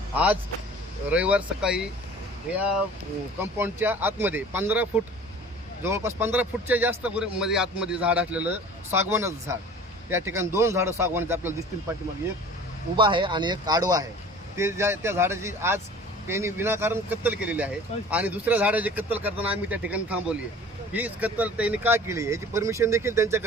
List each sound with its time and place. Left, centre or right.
1.1 s speech: centre
13.0 s speech: centre